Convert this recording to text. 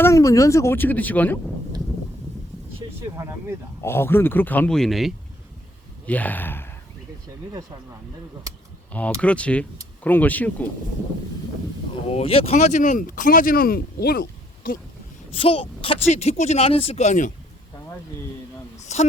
사장님은 연세가 어떻게 되시가뇨? 70 하나입니다. 아, 그런데 그렇게 안 보이네. 이야. 이게 재미로 살면 안 늙어. 아, 그렇지. 그런 걸 신고. 얘 강아지는 같이 데리고진 않았을 거 아니야? 강아지는 산.